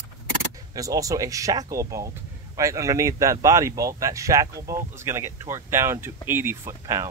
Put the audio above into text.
There's also a shackle bolt right underneath that body bolt. That shackle bolt is going to get torqued down to 80 foot-pounds.